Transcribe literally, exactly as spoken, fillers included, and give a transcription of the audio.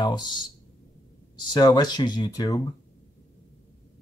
Else. So let's choose YouTube.